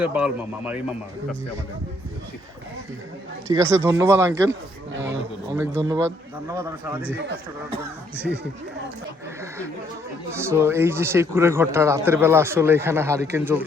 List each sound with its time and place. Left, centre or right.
0.0 s speech: centre
3.5 s speech: centre
7.0 s speech: right
8.1 s speech: centre
10.3 s speech: centre